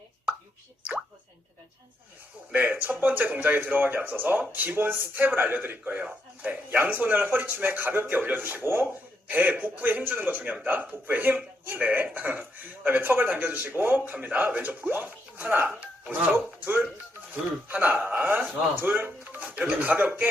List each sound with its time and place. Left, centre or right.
2.5 s a man's voice: right
4.0 s a man's voice: right
9.3 s a man's voice: right
16.3 s a man's voice: right
18.8 s a man's voice: right
19.2 s speech: right